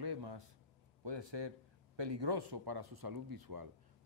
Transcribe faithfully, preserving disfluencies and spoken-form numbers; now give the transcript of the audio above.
Problemas puede ser peligroso para su salud visual.